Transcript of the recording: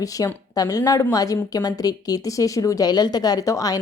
విషయం. తమిళనాడు మాజీ ముఖ్యమంత్రి కీర్తిశేషులు జయలలిత గారితో ఆయన.